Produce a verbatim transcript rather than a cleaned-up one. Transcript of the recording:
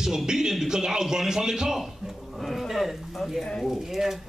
Disobedient because I was running from the car. Okay. Yeah.